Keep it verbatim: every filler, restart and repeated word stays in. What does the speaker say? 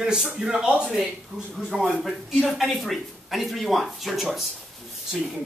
You're gonna, you're gonna alternate who's, who's going, but either any three, any three you want. It's your choice. So you can.